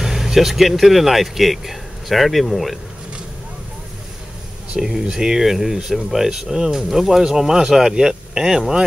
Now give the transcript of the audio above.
Just getting to the knife gig Saturday morning. See who's here and who's everybody's. Oh, nobody's on my side yet. Am I?